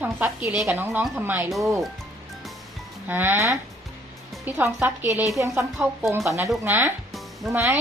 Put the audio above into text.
ทองทรัพย์เกเรกับน้องๆทำไมลูก ฮะ พี่ทองทรัพย์เกเรพี่ทองทรัพย์เข้ากรงก่อนนะลูกนะ รู้ไหม